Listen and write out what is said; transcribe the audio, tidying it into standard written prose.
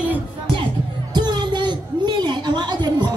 Check 200 million ɛwɔ agya nim hɔ.